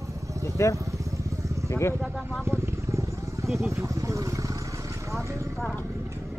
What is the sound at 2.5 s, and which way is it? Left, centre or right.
Vehicle, right.